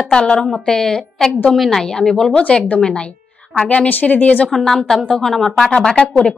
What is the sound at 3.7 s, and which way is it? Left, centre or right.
Speech, left.